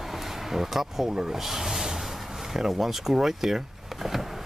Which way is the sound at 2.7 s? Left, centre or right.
Centre.